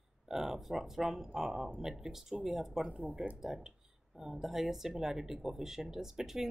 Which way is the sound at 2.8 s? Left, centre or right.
Right.